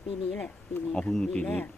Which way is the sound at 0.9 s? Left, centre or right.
Centre.